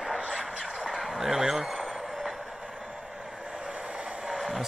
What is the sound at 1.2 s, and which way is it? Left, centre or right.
Speech, centre.